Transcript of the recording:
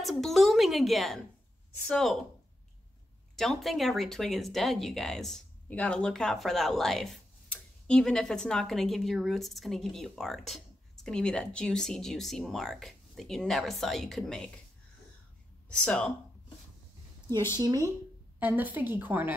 It's blooming again. So don't think every twig is dead, you guys. You gotta look out for that life. Even if it's not gonna give you roots, it's gonna give you art. It's gonna give you that juicy, juicy mark that you never thought you could make. So, Yoshimi and the Figgy Corner.